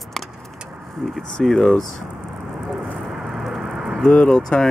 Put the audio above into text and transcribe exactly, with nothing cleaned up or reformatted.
You can see those little tiny.